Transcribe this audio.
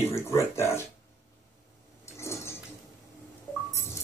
Regret that.